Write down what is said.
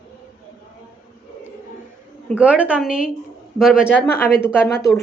ગઢ ગામની ભરબજારમાં આવેલ દુકાનમાં તોડ.